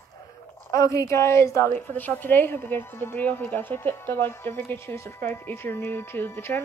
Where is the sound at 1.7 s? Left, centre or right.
Left.